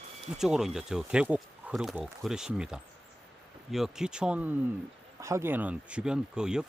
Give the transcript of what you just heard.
이쪽으로 이제 저 계곡 흐르고 그러십니다. 이 귀촌 하기에는 주변 그 역.